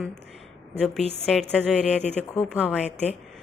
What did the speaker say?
जो बीच साईडचा जो एरिया आहे तिथे खूप हवा येते.